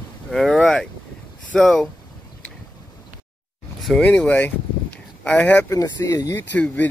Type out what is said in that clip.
All right. So anyway, I happened to see a YouTube video.